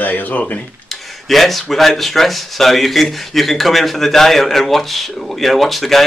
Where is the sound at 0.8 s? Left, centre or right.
Centre.